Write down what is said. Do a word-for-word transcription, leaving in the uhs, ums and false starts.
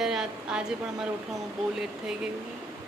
આજે પણ અમારે ઉઠવામાં બહુ લેટ થઈ ગયું.